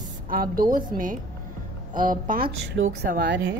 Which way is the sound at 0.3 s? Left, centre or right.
Right.